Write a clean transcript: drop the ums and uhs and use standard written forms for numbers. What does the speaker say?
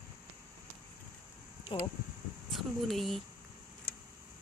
3분의 2.